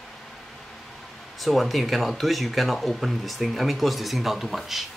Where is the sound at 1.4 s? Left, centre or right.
Centre.